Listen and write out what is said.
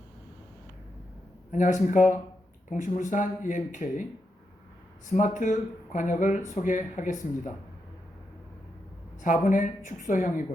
안녕하십니까. 동신물산 EMK 스마트 관역을 소개하겠습니다. 4분의 1 축소형이고요.